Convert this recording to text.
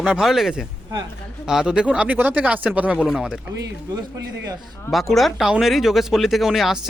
আপনার ভালো লেগেছে? হ্যাঁ। তো দেখুন, আপনি কোথা থেকে আসছেন প্রথমে বলুন আমাদের। আমি যোগেশপল্লী থেকে আসছি। বাঁকুড়ার টাউনেরই যোগেশপল্লী থেকে উনি আসছেন।